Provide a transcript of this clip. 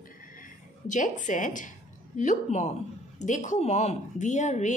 Jack said, "Look, Mom, देखो mom, we are rich.